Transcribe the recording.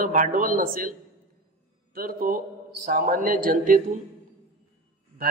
भांडवल नसेल तर तो सामान्य जनतेतून.